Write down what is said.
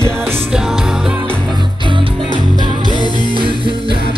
A star. Maybe you can.